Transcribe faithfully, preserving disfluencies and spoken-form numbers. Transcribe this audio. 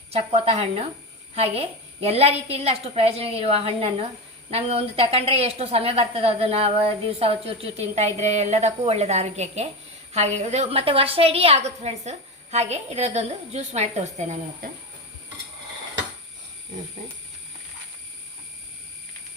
ಚಕ್ಕೋತ ಹಣ್ಣು. ಹಾಗೆ ಎಲ್ಲ ರೀತಿಯಿಂದ ಅಷ್ಟು ಪ್ರಯೋಜನ ಇರುವ ಹಣ್ಣನ್ನು ನಮಗೆ ಒಂದು ತಕೊಂಡ್ರೆ ಎಷ್ಟು ಸಮಯ ಬರ್ತದೆ. ಅದನ್ನು ದಿವಸ ಚೂರು ಚೂರು ತಿಂತಾ ಇದ್ರೆ ಎಲ್ಲದಕ್ಕೂ ಒಳ್ಳೇದು ಆರೋಗ್ಯಕ್ಕೆ. ಹಾಗೆ ಇದು ಮತ್ತೆ ವರ್ಷ ಇಡೀ ಆಗುತ್ತೆ ಫ್ರೆಂಡ್ಸ್. ಹಾಗೆ ಇದರದ್ದೊಂದು ಜ್ಯೂಸ್ ಮಾಡಿ ತೋರಿಸ್ತೇನೆ ನಾನು ಇವತ್ತು. ಹ್ಮ್.